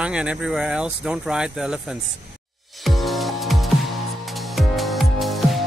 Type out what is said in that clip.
And everywhere else, don't ride the elephants.